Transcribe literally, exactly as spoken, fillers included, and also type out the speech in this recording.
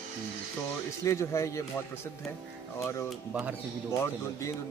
तो इसलिए जो है ये बहुत प्रसिद्ध है और बाहर से भी लोग बहुत दिन।